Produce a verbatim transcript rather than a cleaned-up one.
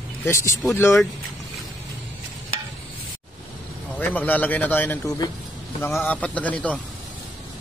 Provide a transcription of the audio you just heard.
Bless this food, Lord. Okay, maglalagay na tayo ng tubig. Mga apat na ganito.